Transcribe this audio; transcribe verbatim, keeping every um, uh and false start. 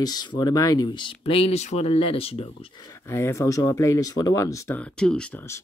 For the binaries, playlist for the letter Sudokus. I have also a playlist for the one star, two stars.